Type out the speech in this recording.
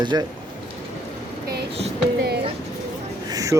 5 D. Şu.